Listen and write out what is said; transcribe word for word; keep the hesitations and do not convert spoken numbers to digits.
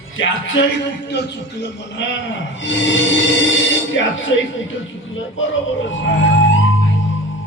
त्याचंही कुठं चुकलं म्हणा, त्याचंही कुठं चुकलं, बरोबरच आहे.